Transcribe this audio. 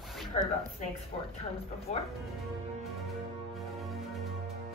You've heard about snakes' forked tongues before.